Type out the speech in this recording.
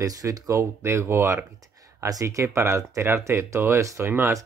De SweetGo de GoArbit. Así que para enterarte de todo esto y más,